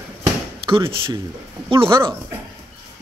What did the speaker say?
그렇지. 올라가라.